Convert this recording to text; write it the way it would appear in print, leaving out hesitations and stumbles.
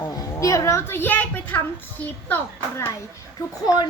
เดี๋ยวเราจะแยกไปทำคลิปต่อไปทุกคน